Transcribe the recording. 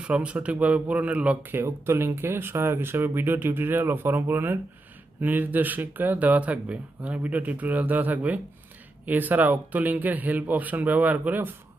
Form সঠিকভাবে পূরণের লক্ষ্যে উক্ত লিঙ্কে সহায়ক হিসেবে ভিডিও টিউটোরিয়াল ও ফর্ম পূরণের নির্দেশিকা দেওয়া থাকবে। ওখানে ভিডিও টিউটোরিয়াল দেওয়া থাকবে। এছাড়া উক্ত লিঙ্কের হেল্প অপশন ব্যবহার করে।